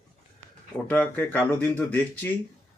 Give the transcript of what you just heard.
ওটাকে কালো দিন তো দেখছি।